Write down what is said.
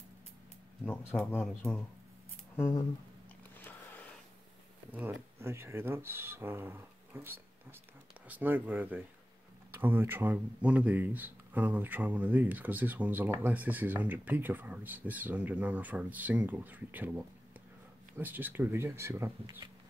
Knocks out that as well. Right, okay, that's noteworthy. I'm going to try one of these, and I'm going to try one of these, because this one's a lot less. This is 100 picofarads. This is 100 nanofarads, single 3 kilowatt. Let's just give it a go, see what happens.